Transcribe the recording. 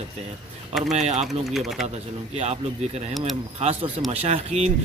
सकते हैं। और मैं आप लोगों को ये बताता चलूँ कि आप लोग देख रहे हैं, मैं ख़ास तौर से मशाइखीन।